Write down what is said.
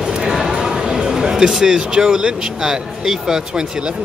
This is Joe Lynch at IFA 2011.